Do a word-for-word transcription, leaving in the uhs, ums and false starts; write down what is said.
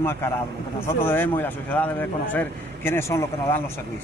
Enmascarados, porque nosotros debemos y la sociedad debe conocer quiénes son los que nos dan los servicios.